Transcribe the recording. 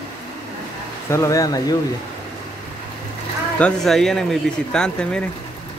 Solo vean la lluvia. Entonces ahí vienen mis visitantes, miren.